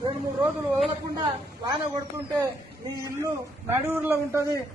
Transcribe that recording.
2-3 రోజులు వదలకుండా వాన కొడుతుంటే నీ ఇల్లు నడువురులో ఉంటది.